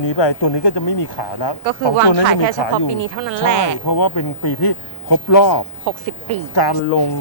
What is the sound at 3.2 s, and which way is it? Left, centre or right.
Speech, right.